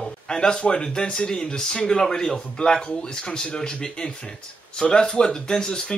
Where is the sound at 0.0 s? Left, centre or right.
Centre.